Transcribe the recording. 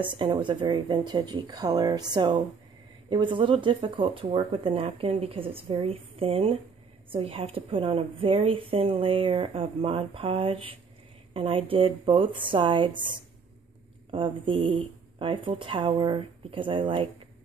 And it was a very vintagey color, so it was a little difficult to work with the napkin because it's very thin. So you have to put on a very thin layer of Mod Podge, and I did both sides of the Eiffel Tower because I like